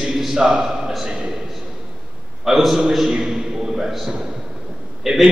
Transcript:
Superstar at St David's. I also wish you all the best. It may